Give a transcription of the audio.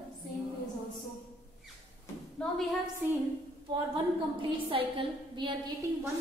Same phase also. Now we have seen for one complete cycle we are getting one